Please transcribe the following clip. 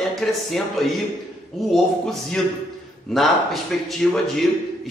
Acrescento aí o ovo cozido, na perspectiva de